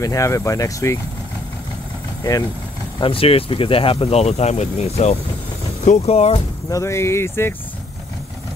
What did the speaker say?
Even have it by next week. And I'm serious because that happens all the time with me. So cool car, another AE86.